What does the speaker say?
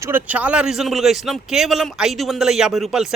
కూడా చాలా రీజనబుల్గా ఇస్తున్నాం, కేవలం 550 రూపాయలు.